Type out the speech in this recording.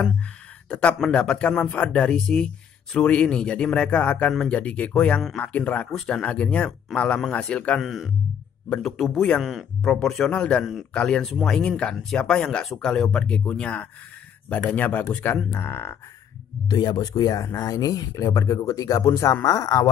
Tetap mendapatkan manfaat dari si slurry ini. Jadi mereka akan menjadi gecko yang makin rakus dan akhirnya malah menghasilkan bentuk tubuh yang proporsional dan kalian semua inginkan. Siapa yang nggak suka leopard gecko-nya badannya bagus kan? Nah, itu ya bosku ya. Nah, ini leopard gecko ketiga pun sama.